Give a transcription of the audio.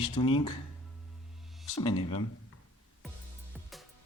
Tuning? W sumie nie wiem.